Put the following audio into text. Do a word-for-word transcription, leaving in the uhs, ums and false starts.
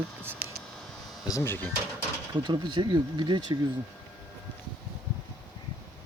Resim mi çekeyim? Fotoğrafı çekiyor, video çekiyorsun.